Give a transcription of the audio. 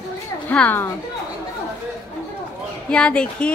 हाँ, यहाँ देखिए।